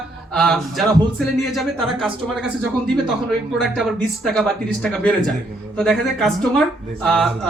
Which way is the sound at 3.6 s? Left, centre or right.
Centre.